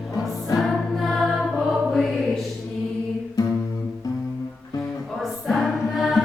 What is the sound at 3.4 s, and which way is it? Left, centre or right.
Music, left.